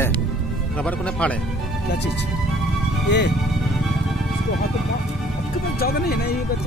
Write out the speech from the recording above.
Rubber को नहीं फाड़े। क्या चीज ये? इसको हाँ तो आपके पास ज्यादा नहीं है ना ये।